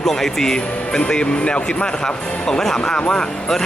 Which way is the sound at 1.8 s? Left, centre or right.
Centre.